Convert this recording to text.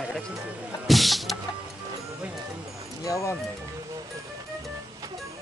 似合わんのよ。